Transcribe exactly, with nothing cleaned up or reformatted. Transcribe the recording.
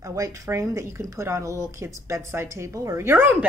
A white frame that you can put on a little kid's bedside table or your own